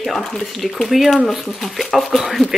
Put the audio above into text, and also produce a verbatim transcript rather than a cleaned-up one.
Hier auch noch ein bisschen dekorieren, das muss noch viel aufgeräumt werden.